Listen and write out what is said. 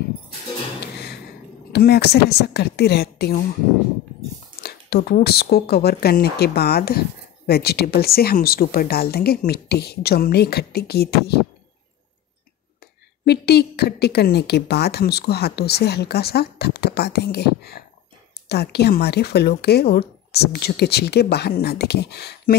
तो मैं अक्सर ऐसा करती रहती हूँ। तो रूट्स को कवर करने के बाद वेजिटेबल से हम उसके ऊपर डाल देंगे मिट्टी जो हमने इकट्ठी की थी। मिट्टी इकट्ठी करने के बाद हम उसको हाथों से हल्का सा थपथपा देंगे ताकि हमारे फलों के और सब्जियों के छिलके बाहर ना दिखें। मैं